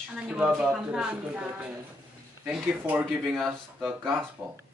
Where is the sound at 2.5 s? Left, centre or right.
Centre.